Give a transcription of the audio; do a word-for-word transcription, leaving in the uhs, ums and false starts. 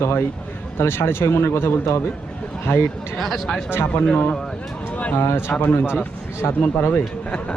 হয় তাহলে সাড়ে ছয় মনের কথা বলতে হবে। হাইট ছাপান্ন ছাপান্ন ইঞ্চি, সাত মন পার হবে।